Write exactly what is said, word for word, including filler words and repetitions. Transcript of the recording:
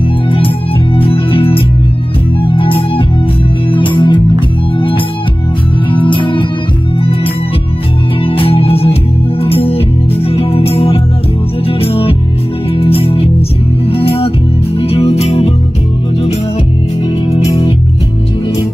नजरें मिलते ही नजरों को नजरों से चुराए, कैसी हया तेरी जो तू पलकों को झुकाए।